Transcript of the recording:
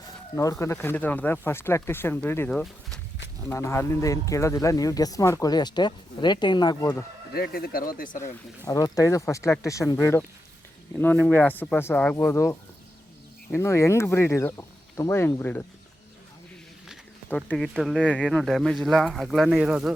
ನೋಡ್ಕೊಂಡ್ರೆ ಖಂಡಿತ ನೋಡ್ತಾರೆ. First lactation bread ಇದು. ನಾನು ಹಾಲಿಂದ ಏನು ಕೇಳೋದಿಲ್ಲ, ನೀವು ಗೆಸ್ ಮಾಡ್ಕೊಳ್ಳಿ ಅಷ್ಟೇ. ರೇಟ್ ಏನಾಗ್ಬೋದು? ರೇಟ್ ಇದಕ್ಕೆ 65,000 ಹೇಳ್ತೀನಿ. 65, first lactation breed. ಇನ್ನೂ ನಿಮಗೆ ಆಸುಪಾಸು ಆಗ್ಬೋದು. ಇನ್ನೂ ಯಂಗ್ ಬ್ರೀಡ್ ಇದು, ತುಂಬ ಯಂಗ್ ಬ್ರೀಡು. ತೊಟ್ಟಿ ಗಿಟ್ಟಲ್ಲಿ ಏನೂ ಡ್ಯಾಮೇಜ್ ಇಲ್ಲ, ಅಗ್ಲಾನೇ ಇರೋದು.